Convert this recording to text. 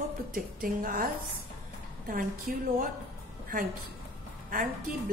Protecting us. Thank you, Lord. Thank you. And keep